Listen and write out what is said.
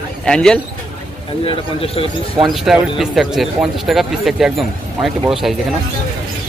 Angel? এটা 50 টাকা piece. 50 টাকা করে পিস থাকছে, 50 টাকা পিস থাকছে, একদম অনেকটা বড় সাইজ, দেখে নাও।